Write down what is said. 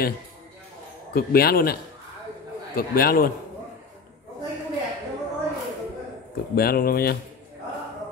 Cực bé luôn ạ. Cực bé luôn. Cực bé luôn các bác nhá.